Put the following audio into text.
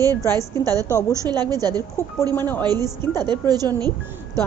Dry skin তাদের তো অবশ্যই লাগবে, যাদের খুব পরিমাণে অয়েলি স্কিন তাদের প্রয়োজন নেই। তো।